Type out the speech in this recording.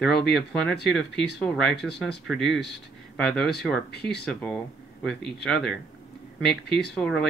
There will be a plenitude of peaceful righteousness produced by those who are peaceable with each other. Make peaceful